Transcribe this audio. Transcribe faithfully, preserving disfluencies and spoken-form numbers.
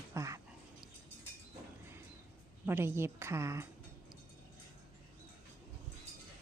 บาท บ่ได้เย็บขา